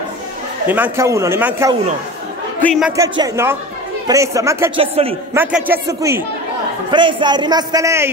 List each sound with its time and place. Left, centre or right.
0.7 s a man's voice: centre
2.6 s a man's voice: centre
3.0 s a man's voice: centre